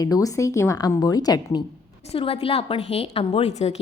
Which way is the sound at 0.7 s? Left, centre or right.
Left.